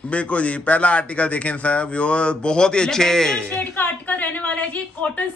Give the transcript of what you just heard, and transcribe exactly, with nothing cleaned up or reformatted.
बिल्कुल जी, पहला आर्टिकल देखें सर व्यूअर, बहुत ही अच्छे। शेड का आर्टिकल रहने वाला है जी, कॉटन।